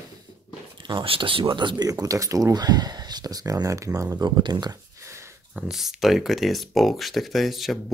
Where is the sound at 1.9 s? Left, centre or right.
Right.